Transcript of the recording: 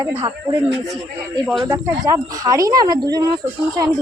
ভাগ করে নিয়েছি। এই বড় ব্যাগটা যা ভারী না, আমরা দুজন, আমার শ্বশুরমশাই আমি।